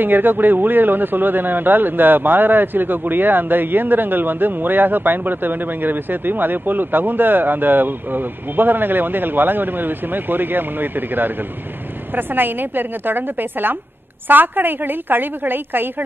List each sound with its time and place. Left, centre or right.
0.0 s a man's voice: right